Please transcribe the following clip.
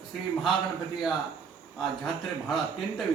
ಶ್ರೀ ಮಹಾಗಣಪತಿಯ ಆ ಜಾತ್ರೆ ಬಹಳ ಅತ್ಯಂತ.